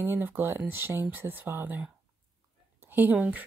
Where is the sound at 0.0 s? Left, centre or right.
Right.